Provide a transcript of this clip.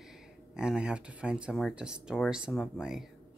And I have to find somewhere to store some of my